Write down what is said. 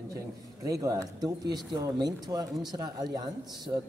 Gregor, du bist ja Mentor unserer Allianz.